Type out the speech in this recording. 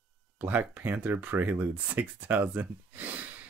Black Panther Prelude, 6,000.